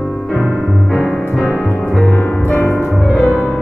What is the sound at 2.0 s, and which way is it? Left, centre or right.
Music, left.